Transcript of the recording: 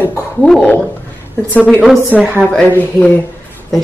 Cool. And so we also have over here the